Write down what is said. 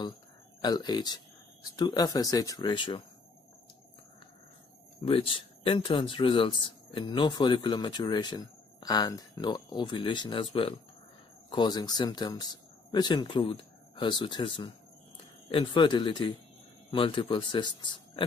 LH to FSH ratio, which in turn results in no follicular maturation and no ovulation as well, causing symptoms which include hirsutism, infertility, multiple cysts,